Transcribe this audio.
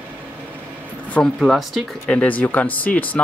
From plastic, and as you can see, it's now